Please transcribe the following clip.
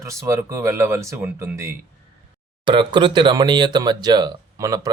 వరకు వెళ్ళవలసి ఉంటుంది. ప్రకృతి రమణీయత మధ్య మన.